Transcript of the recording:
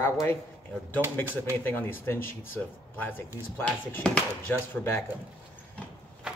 Driveway. And don't mix up anything on these thin sheets of plastic. These plastic sheets are just for backup.